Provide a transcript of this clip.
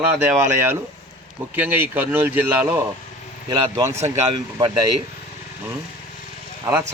చాలా దేవాలయాలు ముఖ్యంగా ఈ కర్నూలు జిల్లాలో ఇలా ధ్వంసం గావింపబడ్డాయి. అలా.